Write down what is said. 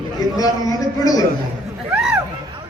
ಇದ್ದವ್ರ ಮುಂದೆ ಬಿಡುದಿಲ್ಲ.